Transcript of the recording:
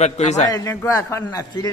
কৰিছা। আমাৰ এনেকুৱা এখন নাছিল।